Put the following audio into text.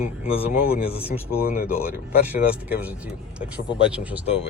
На замовлення за 7,5 доларів. Перший раз таке в житті. Так що побачимо, що з того вийде.